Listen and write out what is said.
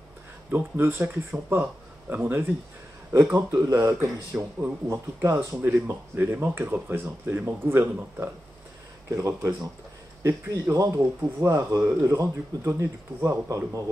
Donc ne sacrifions pas, à mon avis, quand la Commission, ou en tout cas son élément, l'élément qu'elle représente, l'élément gouvernemental qu'elle représente, et puis rendre au pouvoir, donner du pouvoir au Parlement.